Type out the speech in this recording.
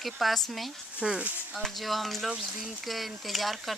के पास में। और जो हम लोग दिन के इंतजार।